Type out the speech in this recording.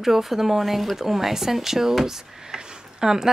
Drawer for the morning with all my essentials.